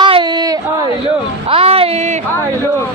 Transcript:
I I I.